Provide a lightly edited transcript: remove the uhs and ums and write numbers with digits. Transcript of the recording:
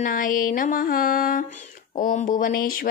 నమః. ఓం భువనేశ్వర.